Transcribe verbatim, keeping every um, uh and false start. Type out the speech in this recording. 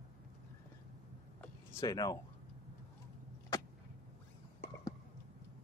You can say no.